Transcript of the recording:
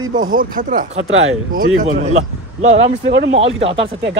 बहुत खतरा। खतरा है। ठिक बोल्नु। ल ल, राम्रोसित गर्नु, म अलिकति हतार छ त्यहाँ।